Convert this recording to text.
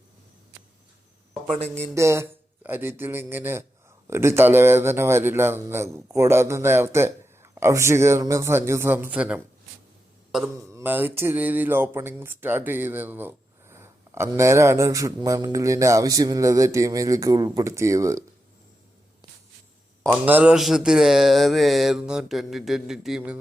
ഓപ്പണിങ്ങിന്റെ കാര്യത്തിൽ ഇങ്ങനെ ഒരു തലവേദന വരില്ല എന്ന്. കൂടാതെ നേരത്തെ അഭിഷേക് ശർമ്മയും സഞ്ജു സാംസണും അവർ മികച്ച രീതിയിൽ ഓപ്പണിംഗ് സ്റ്റാർട്ട് ചെയ്തിരുന്നു. അന്നേരമാണ് ശുഭ്മാൻ ഗില്ലിനെ ആവശ്യമില്ലാതെ ടീമിലേക്ക് ഉൾപ്പെടുത്തിയത്. 1.5 വർഷത്തിലേറെയായിരുന്നു ട്വന്റി 20 ടീമിൽ.